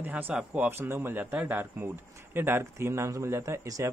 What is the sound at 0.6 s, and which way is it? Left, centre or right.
Speech, right.